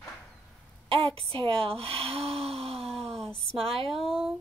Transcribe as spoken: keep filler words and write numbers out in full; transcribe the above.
Exhale. Smile.